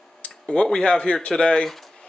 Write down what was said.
What we have here today